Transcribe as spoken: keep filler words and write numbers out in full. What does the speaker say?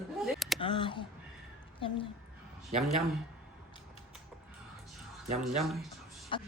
아, 냠냠. 냠냠. 냠냠.